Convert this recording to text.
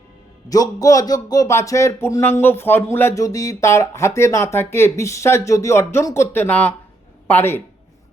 যোগ্য অযোগ্য বাছাইয়ের পূর্ণাঙ্গ ফর্মুলা যদি তার হাতে না থাকে, বিশ্বাস যদি অর্জন করতে না পারেন।